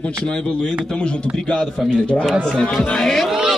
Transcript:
Continuar evoluindo, tamo junto. Obrigado, família, de coração.